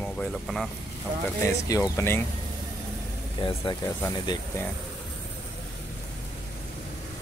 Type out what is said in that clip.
Mobile अपना। अब करते हैं इसकी ओपनिंग, कैसा कैसा नहीं देखते हैं।